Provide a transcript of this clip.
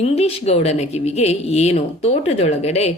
English ಗೌಡನ ಕಿವಿಗೆ ಏನೋ ತೋಟದೊಳಗಡೆ.